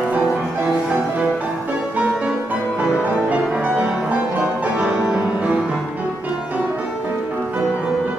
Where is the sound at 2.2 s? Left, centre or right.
Centre.